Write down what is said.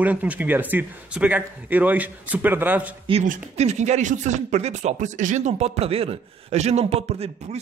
Temos que enviar Cid, Super Cacto, Heróis, Super Drafts, Ídolos. Temos que enviar isto tudo se a gente perder, pessoal. Por isso, a gente não pode perder. A gente não pode perder. Por isso.